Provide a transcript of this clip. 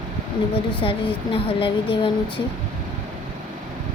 અને બધું સારી રીતના હલાવી દેવાનું છે.